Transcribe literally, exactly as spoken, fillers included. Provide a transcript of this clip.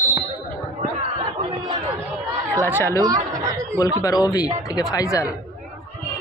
খেলা চালু, গোলকিপার অভি থেকে ফাইজাল।